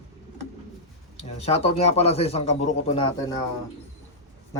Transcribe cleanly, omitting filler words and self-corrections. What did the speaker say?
Yan, shoutout nga pala sa isang kaburukuto natin na.